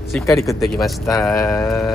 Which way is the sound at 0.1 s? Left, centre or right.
Centre.